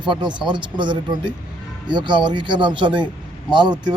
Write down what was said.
సవరించకుండా జరిగేటువంటి ఈ యొక్క వర్గీకరణ అంశాన్ని మానవ తీవ్ర.